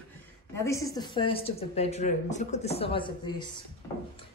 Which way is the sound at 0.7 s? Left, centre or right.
Centre.